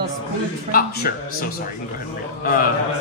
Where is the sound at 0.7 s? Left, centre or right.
Left.